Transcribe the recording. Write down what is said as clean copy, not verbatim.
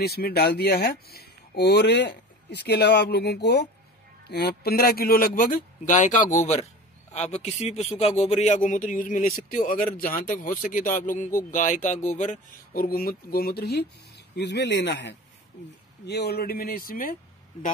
इसमें डाल दिया है। और इसके अलावा आप लोगों को 15 किलो लगभग गाय का गोबर, आप किसी भी पशु का गोबर या गोमूत्र यूज में ले सकते हो। अगर जहां तक हो सके तो आप लोगों को गाय का गोबर और गोमूत्र ही यूज में लेना है। ये ऑलरेडी मैंने इसमें डाल।